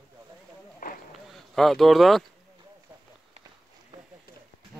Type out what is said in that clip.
Ha, doğrudan.